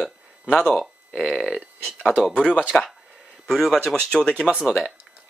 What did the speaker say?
など、あとブルーバチか。ブルーバチも視聴できますので、